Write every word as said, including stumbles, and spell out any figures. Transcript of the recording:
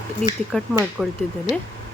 ರೀತಿ ಕಟ್ ಮಾಡ್ಕೊಳ್ತಿದ್ದೇನೆ.